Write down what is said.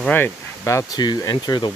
All right, about to enter the